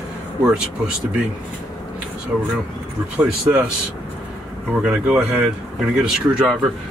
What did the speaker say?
Where it's supposed to be. So we're going to replace this, and we're going to go ahead, we're going to get a screwdriver.